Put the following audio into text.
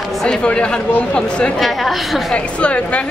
So you've already had warm up on the circuit? I have. Excellent.